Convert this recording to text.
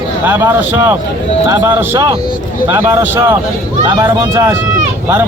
বা 1200, বা 1200, বা 1200, বা 1250, 12।